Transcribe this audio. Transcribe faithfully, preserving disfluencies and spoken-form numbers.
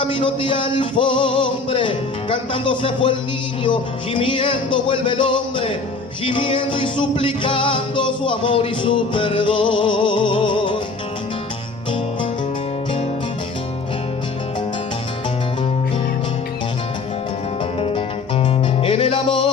Camino te alfombre, cantando se fue el niño, gimiendo vuelve el hombre, gimiendo y suplicando su amor y su perdón. En el amor.